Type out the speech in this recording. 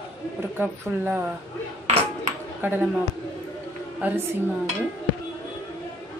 ஒரு கப் ஃபுல்லாக கடலை மாவு, அரிசி மாவு.